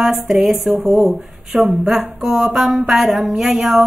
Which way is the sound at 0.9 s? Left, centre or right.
Centre.